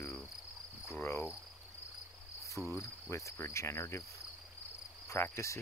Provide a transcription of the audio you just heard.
Grow food with regenerative practices.